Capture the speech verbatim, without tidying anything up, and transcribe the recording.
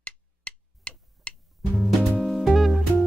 (no speech)